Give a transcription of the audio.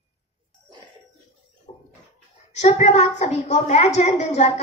सुप्रभात सभी को। मैं जयंत बिंजवारकर।